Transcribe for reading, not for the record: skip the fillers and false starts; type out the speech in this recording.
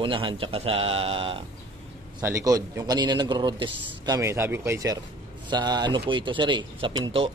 Unahan tsaka sa likod. Yung kanina nagro-road test kami, sabi ko kay sir, sa ano po ito sir eh, sa pinto.